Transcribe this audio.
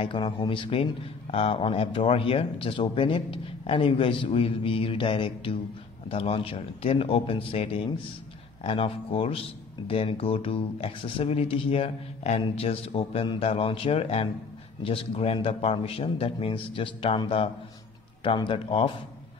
Icon on home screen on app drawer here. Just open it and you guys will be redirected to the launcher. Then open settings, and of course then go to accessibility here and just open the launcher and just grant the permission. That means just turn that off.